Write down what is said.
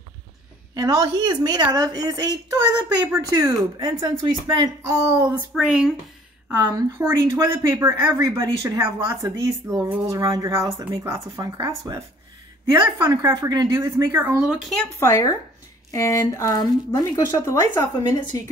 And all he is made out of is a toilet paper tube. And since we spent all the spring hoarding toilet paper, everybody should have lots of these little rolls around your house that make lots of fun crafts with. The other fun craft we're going to do is make our own little campfire. And let me go shut the lights off a minute so you can